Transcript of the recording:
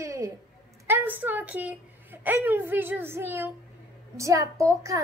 Eu estou aqui em um videozinho de Apocalipse.